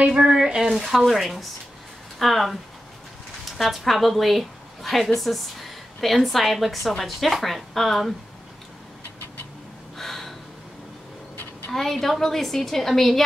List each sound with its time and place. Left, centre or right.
0.1 s speech: right
0.7 s a woman's voice: centre
9.9 s gasp: centre
11.7 s a woman's voice: centre